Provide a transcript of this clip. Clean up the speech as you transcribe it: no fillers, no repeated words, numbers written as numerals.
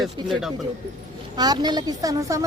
చెప్పి చెప్పి 6 నెలలకు ఇస్తాను.